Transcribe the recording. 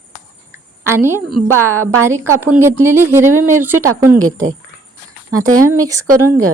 आणि बारीक कापून घेतलेली हिरवी मिरची टाकून घेते. आता हे मिक्स करून घेऊया.